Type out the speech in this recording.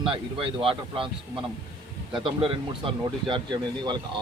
25 water ప్లాంట్స్కు మనం గతంలో 2-3 సార్లు నోటీస్ జారీ చేయడం జరిగింది. వాళ్ళకి.